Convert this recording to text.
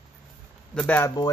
The bad boy.